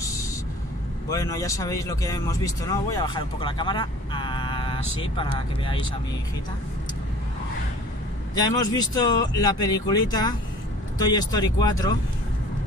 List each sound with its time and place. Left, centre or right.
0.0 s vehicle: centre
1.1 s speech: centre
8.4 s speech: centre